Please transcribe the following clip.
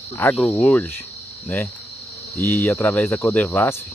AgroWorld, né? E através da Codevasf,